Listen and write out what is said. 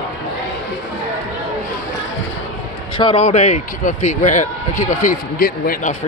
Tried all day to keep my feet wet. I keep my feet from getting wet, and I forget.